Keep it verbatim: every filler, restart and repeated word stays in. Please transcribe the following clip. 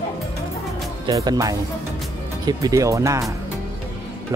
เจอกันใหม่ คลิปวิดีโอหน้า